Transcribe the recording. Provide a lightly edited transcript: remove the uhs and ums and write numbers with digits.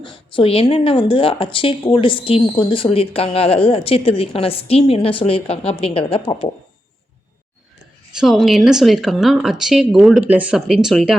So என்னென்ன வந்து அச்சே gold ஸ்கீமுக்கு வந்து சொல்லியிருக்காங்க, அதாவது அச்சய திருதிக்கான ஸ்கீம் என்ன சொல்லியிருக்காங்க அப்படிங்கிறத பார்ப்போம். ஸோ அவங்க என்ன சொல்லியிருக்காங்கன்னா, அச்சே கோல்டு ப்ளஸ் அப்படின்னு சொல்லிட்டு.